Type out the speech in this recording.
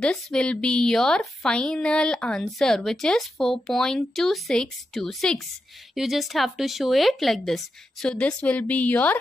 This will be your final answer, which is 4.2626. You just have to show it like this. So this will be your